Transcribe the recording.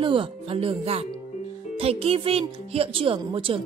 Lừa và lường gạt. Thầy Kevin, hiệu trưởng một trường.